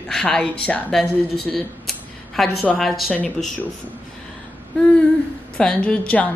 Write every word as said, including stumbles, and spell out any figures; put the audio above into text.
嗨一下，但是就是他就说他身体不舒服，嗯，反正就是这样。